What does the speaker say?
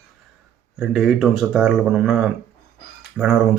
ரெண்டு 8 ஓம்ஸை பேரலல் பண்ணோம்னா 16 ஓம்ஸ்.